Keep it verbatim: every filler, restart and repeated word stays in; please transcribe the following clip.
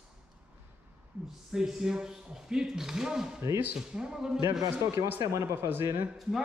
Uns seiscentos alfites, mais ou menos. É isso? É, mais ou menos. Deve gastar o quê? Uma semana pra fazer, né? Não.